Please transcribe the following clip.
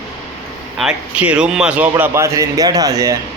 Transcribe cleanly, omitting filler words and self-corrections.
આખી રૂમમાં ચોપડા પાથરીને બેઠા છે.